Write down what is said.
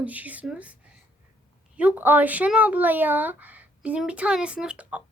Konuşuyorsunuz? Yok Ayşen abla ya. Bizim bir tane sınıfta.